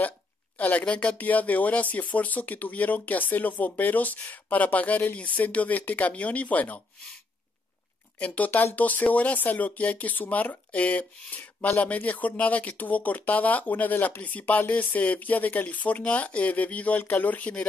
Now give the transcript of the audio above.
a la gran cantidad de horas y esfuerzos que tuvieron que hacer los bomberos para apagar el incendio de este camión. Y bueno, en total 12 horas, a lo que hay que sumar más la media jornada que estuvo cortada una de las principales vías de California debido al calor generado.